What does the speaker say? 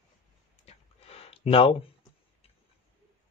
Now.